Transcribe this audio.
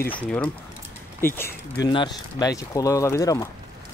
Düşünüyorum. İlk günler belki kolay olabilir ama.